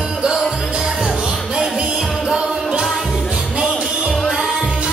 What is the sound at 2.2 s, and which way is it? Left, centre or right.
Music, centre.